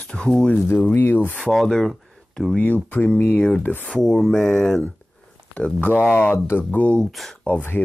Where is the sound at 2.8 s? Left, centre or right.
Left.